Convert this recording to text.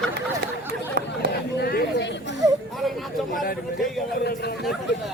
ஆனா நான் சும்மா இருக்கிற கை.